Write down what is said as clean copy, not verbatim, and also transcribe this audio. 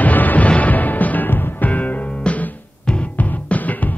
(no speech)